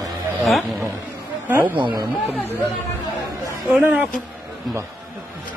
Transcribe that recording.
Ọ bụ nwere moto m zuru. O rere ọkụ? Mba.